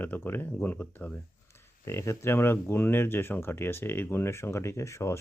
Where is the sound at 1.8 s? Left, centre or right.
Left.